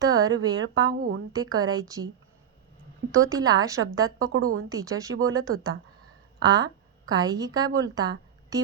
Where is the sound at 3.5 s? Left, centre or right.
Centre.